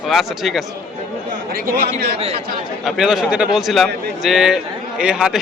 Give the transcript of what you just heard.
ও আচ্ছা, ঠিক আছে। প্রিয় দর্শক, যেটা বলছিলাম যে এই হাটে।